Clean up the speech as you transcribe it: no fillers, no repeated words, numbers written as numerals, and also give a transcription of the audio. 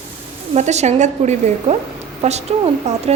ಮತ್ತು ಶೇಂಗದ ಪುಡಿ ಬೇಕು. ಫಸ್ಟು ಒಂದು ಪಾತ್ರೆ.